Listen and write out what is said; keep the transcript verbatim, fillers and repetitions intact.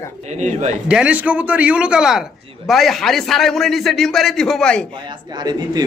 Danish ভাই। Danish কবুতর, yellow colour ভাই, হাড়ি সারাই মনে হয় নিচে ডিম বাইরে দিব ভাই। ভাই, আজকে হারে দিতে।